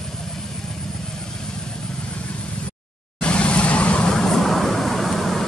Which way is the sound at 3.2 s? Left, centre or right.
Left.